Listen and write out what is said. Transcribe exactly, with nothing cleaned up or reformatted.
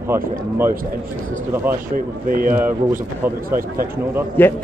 High Street and most entrances to the High Street with the uh, rules of the Public Space Protection Order. Yeah.